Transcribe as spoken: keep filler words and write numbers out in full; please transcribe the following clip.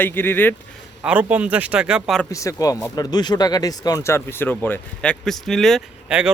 পাইকারি রেট আরও পঞ্চাশ টাকা পার পিসে কম, আপনার দুইশো টাকা ডিসকাউন্ট চার পিসের ওপরে। এক পিস নিলে এগারো।